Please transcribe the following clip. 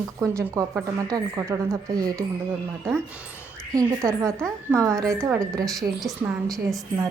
కొంచెం కోపడ్డమంటే ఆయన కొట్టడం తప్ప ఏటి ఉండదు అనమాట. ఇంకా తర్వాత మా వారైతే వాడికి బ్రష్ చేయించి స్నానం చేస్తున్నారు.